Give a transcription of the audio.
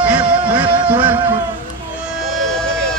¡Qué fue puerco!